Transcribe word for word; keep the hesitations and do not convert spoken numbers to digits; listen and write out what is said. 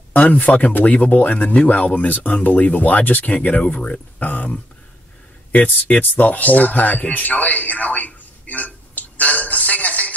Unfucking believable, and the new album is unbelievable. I just can't get over it. Um, it's it's the whole package. Enjoy it, you know. We, you, the, the thing I think.